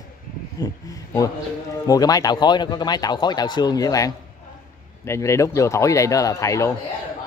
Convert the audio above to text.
Mua cái máy tạo khói, nó có cái máy tạo khói tạo sương gì các bạn. Đem vô đây đút vô thổi vô đây đó là thầy luôn.